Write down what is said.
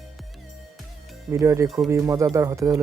ভিডিওটি খুবই মজাদার হতে চলেছে।